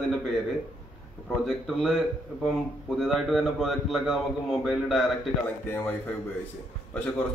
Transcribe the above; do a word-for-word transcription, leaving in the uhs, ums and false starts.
ഇതിന്റെ പേര്. പ്രൊജക്ടറിൽ ഇപ്പം പുതിയതായിട്ട് വരുന്ന പ്രൊജക്ടറിലൊക്കെ നമുക്ക് മൊബൈലിൽ ഡയറക്റ്റ് കണക്ട് ചെയ്യാം വൈഫൈ ഉപയോഗിച്ച്. പക്ഷെ കുറച്ച്.